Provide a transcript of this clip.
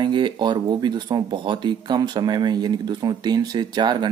और वो भी दोस्तों बहुत ही कम समय में, यानी कि दोस्तों 3 से 4 घंटे।